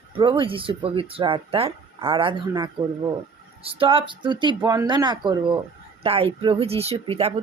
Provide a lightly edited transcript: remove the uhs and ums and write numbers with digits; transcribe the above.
প্রভু যিশু পবিত্র আত্মার আরাধনা করব, স্তব স্তুতি বন্দনা করব। তাই প্রভু যিশু পিতা।